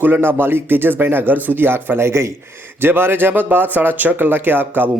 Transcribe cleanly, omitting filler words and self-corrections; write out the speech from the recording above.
કુલરના માલિક તેજસભાઈના ઘર સુધી આગ ફેલાઈ ગઈ, જે ભારે જહેમત બાદ 6:30 કલાકે આગ કાબુ.